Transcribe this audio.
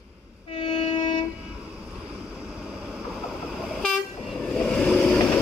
(no speech)